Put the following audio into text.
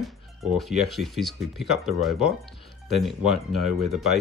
or if you actually physically pick up the robot, then it won't know where the base